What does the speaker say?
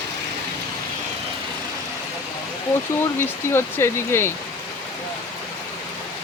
প্রচুর বৃষ্টি হচ্ছে এদিকে।